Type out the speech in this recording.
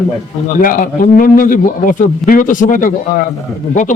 অন্য অন্য যে বছর বিগত সময় তো গত।